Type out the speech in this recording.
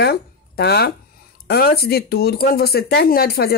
Tá? Antes de tudo, quando você terminar de fazer